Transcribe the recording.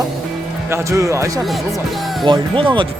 야, 저 아저씨한테 물어봐. 와, 일본 와가지고.